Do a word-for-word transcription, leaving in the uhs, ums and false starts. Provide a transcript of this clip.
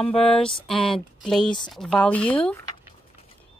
Numbers and place value.